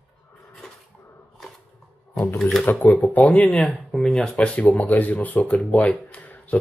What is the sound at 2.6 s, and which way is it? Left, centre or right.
Speech, left.